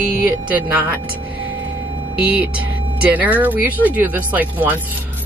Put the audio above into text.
We did not eat dinner. We usually do this like once.